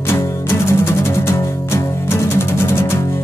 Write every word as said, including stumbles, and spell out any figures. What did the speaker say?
(no speech)